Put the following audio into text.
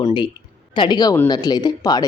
తడిగా ఉన్నట్లయితే పాడై.